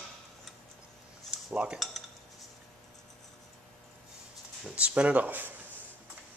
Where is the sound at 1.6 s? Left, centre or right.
Right.